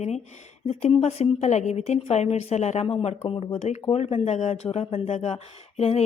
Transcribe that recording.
ಇದು ತುಂಬ ಸಿಂಪಲಾಗಿ ವಿತಿನ್ 5 ಮಿನಿಟ್ಸಲ್ಲಿ ಆರಾಮಾಗಿ ಮಾಡ್ಕೊಂಬಿಡ್ಬೋದು. ಈ ಕೋಲ್ಡ್ ಬಂದಾಗ, ಜ್ವರ ಬಂದಾಗ, ಇಲ್ಲಾಂದರೆ.